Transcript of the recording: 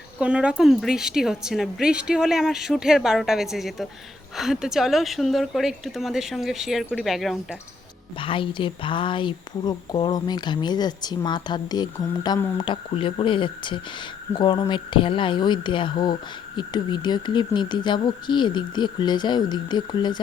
কোনো রকম বৃষ্টি হচ্ছে না, বৃষ্টি হলে আমার শ্যুটের 12টা বেজে যেত। তো চলো সুন্দর করে একটু তোমাদের সঙ্গে শেয়ার করি ব্যাকগ্রাউন্ডটা। ভাই রে ভাই, পুরো গরমে ঘামিয়ে যাচ্ছি, মাথার দিয়ে ঘোমটা মোমটা খুলে পড়ে যাচ্ছে গরমের ঠেলায়। ওই দেহ একটু ভিডিও ক্লিপ নিতে যাব কি, এদিক দিয়ে খুলে যায় ওদিক দিয়ে খুলে যায়।